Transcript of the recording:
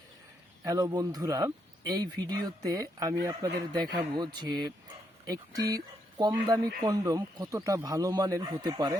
Hello বন্ধুরা, এই ভিডিওতে আমি আপনাদের দেখাবো যে একটি কম দামি কন্ডম কতটা ভালো মানের হতে পারে।